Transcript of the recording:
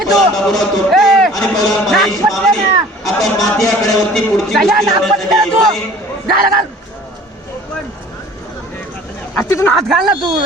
पैलवान बाबूराव थोपटे आणि पैलवान महेश मांगडे, आपण माती आखाड्यावरती पुढची कुस्ती लावण्यासाठी यायचंय. घाल घाल. अरे तिथून हात घाल ना तू.